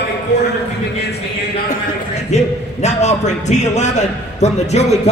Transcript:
400 cubic inch V8 automatic. Now offering T11 from the Joey.